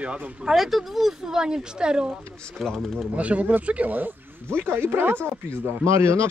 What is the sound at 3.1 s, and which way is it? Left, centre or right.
Speech, right.